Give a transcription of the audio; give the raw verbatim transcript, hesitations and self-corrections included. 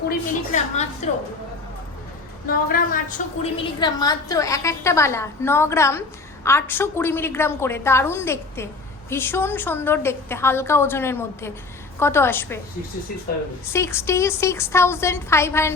কুড়ি মিলিগ্রাম মাত্র, ন গ্রাম আটশো কুড়ি মিলিগ্রাম মাত্র। এক একটা বালা ন গ্রাম আটশো কুড়ি মিলিগ্রাম করে। দারুণ দেখতে, ভীষণ সুন্দর দেখতে, হালকা ওজনের মধ্যে। কত আসবে? Sixty six five hundred. Sixty six thousand five hundred.